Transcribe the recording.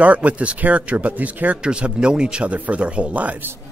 Start with this character, but these characters have known each other for their whole lives.